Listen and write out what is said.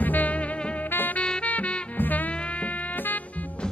(no speech)